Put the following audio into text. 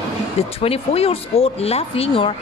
The 24-year-old left winger